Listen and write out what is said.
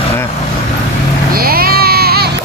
Ha. Yeah.